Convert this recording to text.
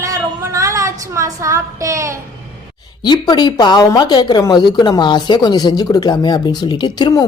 ரொம்ப நாள் ஆச்சுமா சாப்பிட்டே. இப்படி பாவமாக கேட்குற மதுக்கு நம்ம ஆசையாக கொஞ்சம் செஞ்சு கொடுக்கலாமே அப்படின்னு சொல்லிட்டு திரும்பவும்.